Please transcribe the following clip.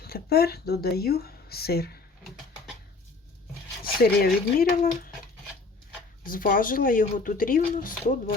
Тепер додаю сир. Сир я відміряла, зважила його тут рівно 120.